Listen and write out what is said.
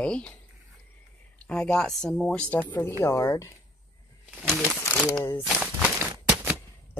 I got some more stuff for the yard, and this is